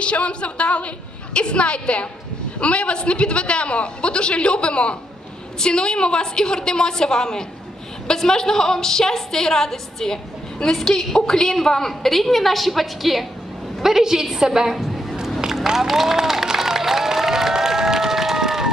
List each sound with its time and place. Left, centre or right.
0.0 s a man's voice: left; by 15.0 s centre
15.4 s run: centre